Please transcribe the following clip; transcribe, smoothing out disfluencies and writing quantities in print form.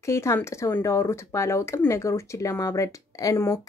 ከየት አምጥተው እንዳወሩት ባላውቅም ነገሮችን ለማብረድ እንሞክር።